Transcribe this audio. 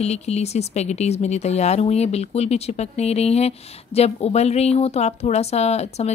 खिली खिली सी स्पैगेटीज़ मेरी तैयार हुई हैं, बिल्कुल भी चिपक नहीं रही हैं। जब उबल रही हों तो आप थोड़ा सा समझ।